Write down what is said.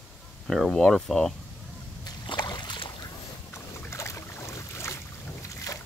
Or a waterfall.